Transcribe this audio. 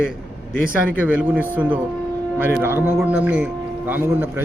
దేశానికే వెలుగునిస్తుందో మరి రామగుండంని రామగుండం.